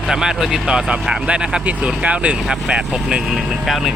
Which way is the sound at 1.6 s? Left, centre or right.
Right.